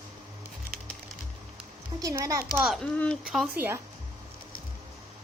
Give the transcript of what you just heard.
ถ้ากินไม่ได้ก็ท้องเสีย